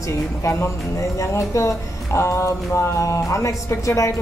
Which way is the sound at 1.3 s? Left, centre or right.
Left.